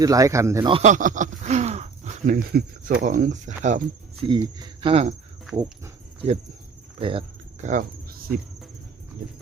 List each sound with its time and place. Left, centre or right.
0.0 s speech: centre; by 4.3 s right
4.3 s speech: centre
7.0 s cricket: right